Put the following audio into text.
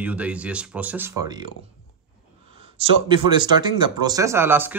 You the easiest process for you. So before starting the process, I'll ask you